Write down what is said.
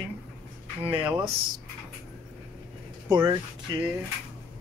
Nelas, porque.